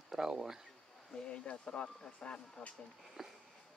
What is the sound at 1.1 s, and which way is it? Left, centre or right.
Speech, left.